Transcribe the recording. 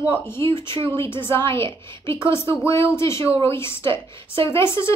What you truly desire, because the world is your oyster. So this is a